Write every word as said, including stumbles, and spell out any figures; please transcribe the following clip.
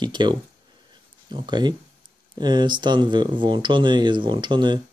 Kikieł. OK. Stan włączony, jest włączony.